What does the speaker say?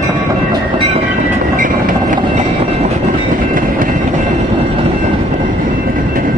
(no speech)